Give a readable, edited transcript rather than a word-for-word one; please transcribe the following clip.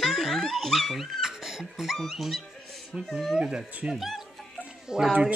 Look at that chin. Wow.